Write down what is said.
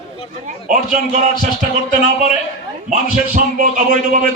অর্জন করার চেষ্টা করতে না পারে, মানুষের সম্পদ অবৈধভাবে।